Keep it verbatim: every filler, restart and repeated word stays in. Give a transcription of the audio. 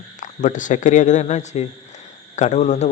But செக்கரியாவுக்கு தான் என்னாச்சு? கடவுள் வந்து.